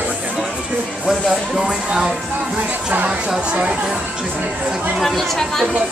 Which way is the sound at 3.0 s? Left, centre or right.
Centre.